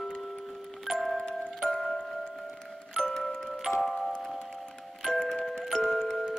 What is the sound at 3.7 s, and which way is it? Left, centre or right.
Music, centre.